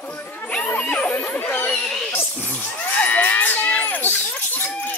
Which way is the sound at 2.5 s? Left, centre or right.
Centre.